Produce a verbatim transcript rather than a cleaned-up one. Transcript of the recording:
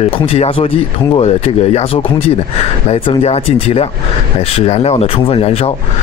空气压缩机，通过这个压缩空气呢，来增加进气量，来使燃料呢充分燃烧。